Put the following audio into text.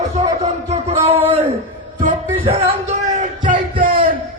ষড়যন্ত্র করা হয়। 24-এর আন্দোলনের চাইতে।